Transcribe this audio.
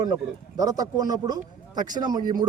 ఉన్నప్పుడు, ధర తక్కువ ఉన్నప్పుడు తక్షణం ఈ 3